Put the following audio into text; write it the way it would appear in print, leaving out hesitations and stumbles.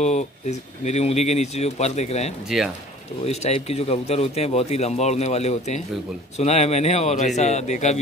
तो इस मेरी उंगली के नीचे जो पर देख रहे हैं, जी हाँ, तो इस टाइप के जो कबूतर होते हैं बहुत ही लंबा उड़ने वाले होते हैं। बिल्कुल। सुना है मैंने और ऐसा देखा भी।